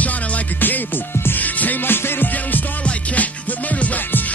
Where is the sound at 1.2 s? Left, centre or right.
Left.